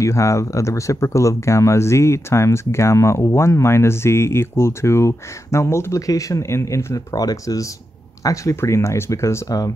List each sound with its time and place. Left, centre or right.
0.0 s speech: left
7.2 s speech: left
8.5 s speech: left